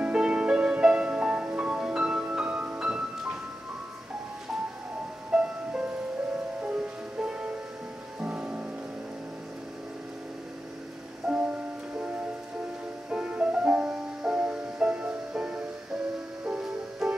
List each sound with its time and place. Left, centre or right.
0.0 s music: centre
5.3 s music: centre
11.3 s music: centre
13.1 s music: centre